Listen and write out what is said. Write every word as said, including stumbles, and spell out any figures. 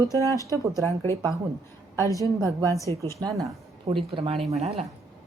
धृतराष्ट्रपुत्रांकडे पाहून अर्जुन भगवान श्रीकृष्णांना पुढीलप्रमाणे म्हणाला.